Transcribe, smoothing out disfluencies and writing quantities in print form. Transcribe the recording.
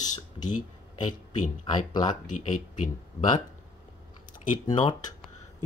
The 8 pin. I plug the 8 pin, but it not,